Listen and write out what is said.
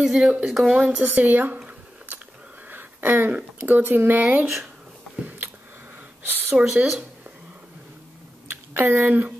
Need to do is go into Cydia and go to Manage, Sources, and then